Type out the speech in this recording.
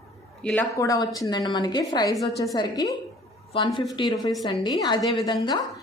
ఇలా కూడా వచ్చిందండి మనకి. ప్రైస్ వచ్చేసరికి 150 రూపీస్ అండి. అదేవిధంగా.